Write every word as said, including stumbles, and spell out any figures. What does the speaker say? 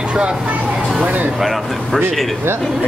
Truck winner. Right on. Appreciate it. Yeah.